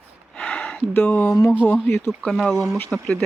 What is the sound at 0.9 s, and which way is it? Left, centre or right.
Speech, left.